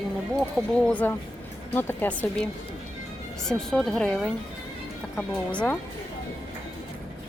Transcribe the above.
І не бохо блуза. Ну, таке собі. 700 гривень така блуза.